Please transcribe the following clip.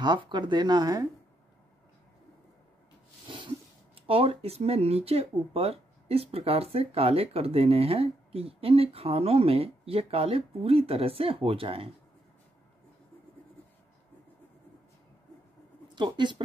Half कर देना है और इसमें नीचे ऊपर इस प्रकार से काले कर देने हैं कि इन खानों में ये काले पूरी तरह से हो जाएं। तो इस